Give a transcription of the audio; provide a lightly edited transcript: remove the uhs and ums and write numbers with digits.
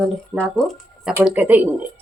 నాకు నా కొడుకు అయితే.